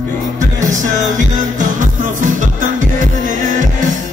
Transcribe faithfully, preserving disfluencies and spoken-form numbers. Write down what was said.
Mi pensamiento más profundo también eres.